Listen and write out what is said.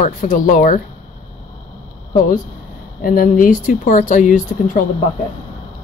For the lower hose, and then these two ports are used to control the bucket.